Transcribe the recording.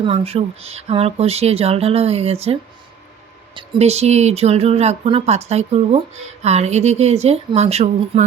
মাংস আমার কষিয়ে জল ঢালা হয়ে গেছে। বেশি ঝোল ঝোল রাখবো না, পাতলাই করব। আর এদিকে যে মাংস।